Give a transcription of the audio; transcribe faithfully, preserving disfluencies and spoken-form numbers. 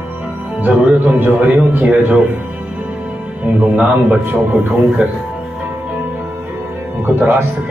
ज़रूरत उन जौहरियों की है जो उन गुमनाम बच्चों को ढूंढ कर उनको तराश सकें।